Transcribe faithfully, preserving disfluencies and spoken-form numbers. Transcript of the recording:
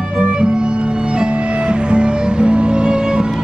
(no speech)